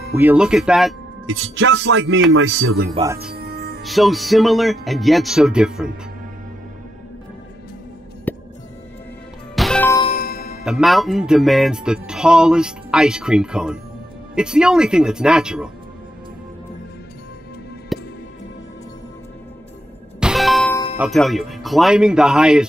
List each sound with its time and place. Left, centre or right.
0.1 s speech: centre
1.2 s music: right
2.9 s speech: centre
3.3 s music: right
3.8 s speech: centre
8.3 s music: centre
9.6 s music: centre
10.0 s music: left
10.6 s speech: centre
17.9 s music: centre
20.2 s music: centre
21.0 s speech: centre